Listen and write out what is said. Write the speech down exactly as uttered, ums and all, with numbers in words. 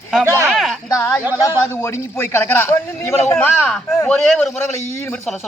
ஆமா. இந்தா இவெல்லாம் பாத்து ஒடுங்கி போய் கிடக்குறா. இவள உமா ஒரே ஒரு முறை இவளை ஈன்னு மட்டும் சொல்ல.